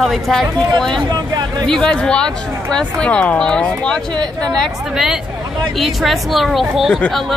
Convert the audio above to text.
How they tag people in. If you guys watch wrestling up close, watch it at the next event. Each wrestler will hold a little.